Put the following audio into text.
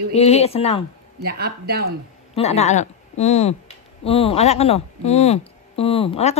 Ihi senang. Ya, up down. Nak nak nak. Anak kano. Anak.